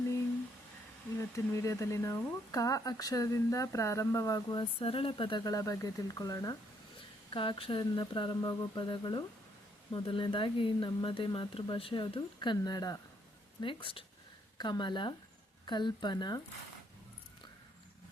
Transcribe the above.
ಇವತ್ತಿನ ವಿಡಿಯೋದಲ್ಲಿ ನಾವು ಕ ಅಕ್ಷರದಿಂದ ಪ್ರಾರಂಭವಾಗುವ ಸರಳ ಪದಗಳ ಬಗ್ಗೆ ತಿಳ್ಕೊಳ್ಳೋಣ. ಕ ಅಕ್ಷರದಿಂದ ಪ್ರಾರಂಭವಾಗುವ ಪದಗಳು ಮೊದಲನೇದಾಗಿ ನಮ್ಮದೇ ಮಾತೃಭಾಷೆ, ಅದು ಕನ್ನಡ. ನೆಕ್ಸ್ಟ್ ಕಮಲ, ಕಲ್ಪನಾ.